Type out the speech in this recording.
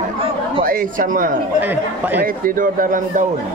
Paih sama. Paih tidur dalam daun.